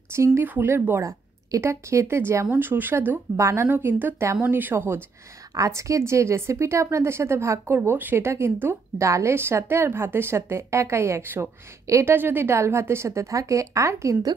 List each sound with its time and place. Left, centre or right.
0.1 s a woman's voice: right
3.3 s speech: right
3.6 s a woman's voice: right
5.5 s speech: right